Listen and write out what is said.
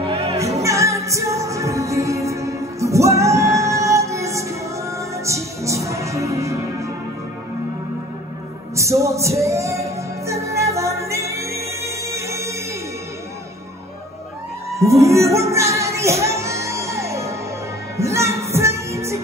And I don't believe the world is gonna change for me. So I'll take the love I need. We were riding high like flames.